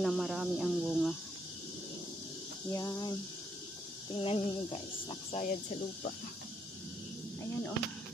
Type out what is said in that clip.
Na marami ang bunga. Yan. Tingnan niyo guys, nakasayad sa lupa. Ayan oh.